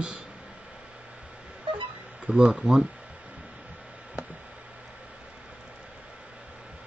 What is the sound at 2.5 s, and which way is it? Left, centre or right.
Speech, centre.